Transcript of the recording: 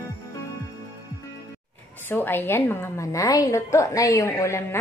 So, ayan mga manay, luto na yung ulam.